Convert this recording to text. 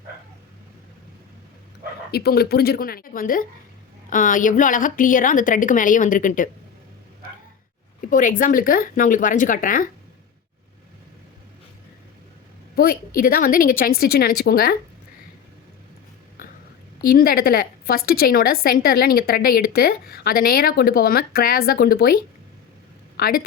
இப்போ உங்களுக்கு புரிஞ்சிருக்கும்னு நினைக்கிறேன். வந்து எவ்வளோ அழகாக கிளியராக அந்த த்ரெட்டுக்கு மேலேயே வந்திருக்குன்ட்டு. இப்போ ஒரு எக்ஸாம்பிளுக்கு நான் உங்களுக்கு வரைஞ்சு காட்டுறேன். இப்போ இதுதான் வந்து நீங்கள் செயின் ஸ்டிச்சுன்னு நினச்சிக்கோங்க. இந்த இடத்துல ஃபஸ்ட்டு செயினோட சென்டரில் நீங்கள் த்ரெட்டை எடுத்து அதை நேராக கொண்டு போகாமல் கிராஸாக கொண்டு போய் அடுத்த